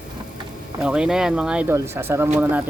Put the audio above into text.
Okay na yan mga idol. Sasara muna natin.